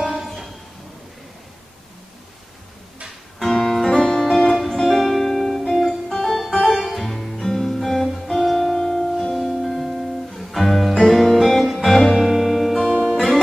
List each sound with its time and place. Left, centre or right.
0.0 s music: centre
3.3 s music: centre
8.7 s music: centre
9.2 s music: centre